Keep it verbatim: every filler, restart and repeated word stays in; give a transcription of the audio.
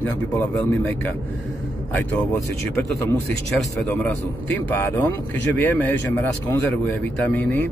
Dňoch by bola veľmi mäkká aj to ovocie, čiže preto to musí ísť čerstvé do mrazu. Tým pádom, keďže vieme, že mraz konzervuje vitamíny,